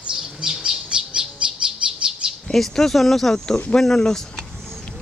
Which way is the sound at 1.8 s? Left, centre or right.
Right.